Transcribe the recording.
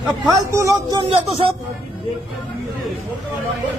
ফালতু লোকজন যত সব।